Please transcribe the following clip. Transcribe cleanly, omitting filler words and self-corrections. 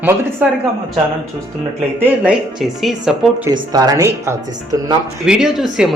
మొదటిసారిగా మా ఛానల్ చూస్తున్నట్లయితే లైక్ చేసి సపోర్ట్ చేస్తారని ఆశిస్తున్నాం. వీడియో చూసే